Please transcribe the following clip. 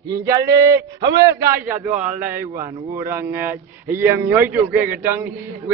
Yïn ca leec, awek aa ca dhuɔl lɛi wan wur aŋɛc, ye miɔ̈cdu kek tɔŋ.